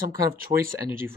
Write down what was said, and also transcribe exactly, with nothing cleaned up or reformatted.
Some kind of choice energy.